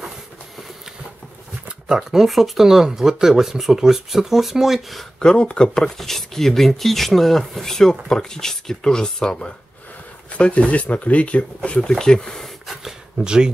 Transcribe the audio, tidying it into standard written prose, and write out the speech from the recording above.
Так, ну, собственно, VT888, коробка практически идентичная, все практически то же самое. Кстати, здесь наклейки все-таки.